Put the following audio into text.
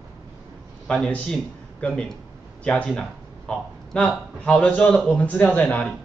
把你的姓跟名加进来。好，那好了之后呢，我们资料在哪里？